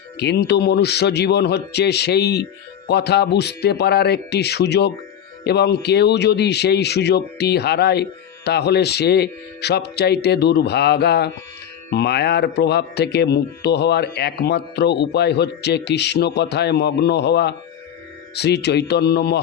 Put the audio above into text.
কিন্তু মনুষ্য জীবন হচ্ছে সেই কথা বুঝতে পারার একটি সুযোগ, এবং কেউ যদি সেই সুযোগটি হারায় তাহলে সে সবচাইতে দুর্ভাগা। মায়ার প্রভাব থেকে মুক্ত হওয়ার একমাত্র উপায় হচ্ছে কৃষ্ণ কথায় মগ্ন হওয়া। শ্রী চৈতন্য।